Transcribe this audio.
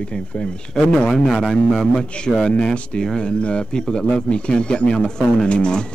Became famous. No, I'm not. I'm much nastier, and people that love me can't get me on the phone anymore.